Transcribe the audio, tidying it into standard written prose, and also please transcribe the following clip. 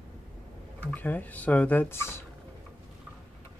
Okay, so that's